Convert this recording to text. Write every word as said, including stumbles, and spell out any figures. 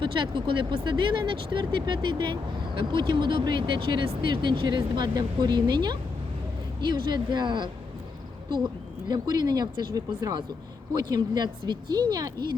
Спочатку, коли посадили на четвертий-п'ятий день, потім удобрюєте через тиждень, через два для вкорінення. І вже для того, для вкорінення це ж ви позразу. Потім для цвітіння і.